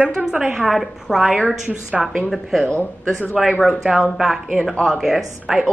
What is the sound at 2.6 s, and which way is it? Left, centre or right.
Speech, centre.